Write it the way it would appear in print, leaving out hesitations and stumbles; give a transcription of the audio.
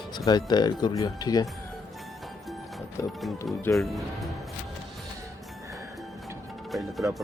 सकाळी तयारी करूया, ठीक आहे. आता आपण तो जळ पहिलं तर आपण.